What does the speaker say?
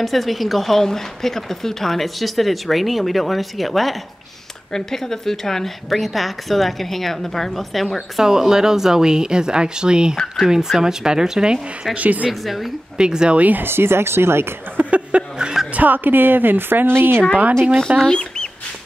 Sam says we can go home, pick up the futon. It's just that it's raining and we don't want it to get wet. We're gonna pick up the futon, bring it back so that I can hang out in the barn while Sam works. So little Zoe is actually doing so much better today. She's Big Zoe. Big Zoe. She's actually like talkative and friendly and bonding with us.